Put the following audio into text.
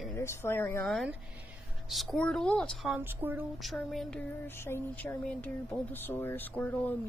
There's Flareon. Squirtle, that's Han Squirtle, Charmander, Shiny Charmander, Bulbasaur, Squirtle,